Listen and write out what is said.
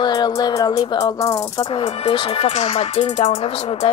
It or live it, I leave it alone. Fucking with your bitch and fucking with my ding dong every single day.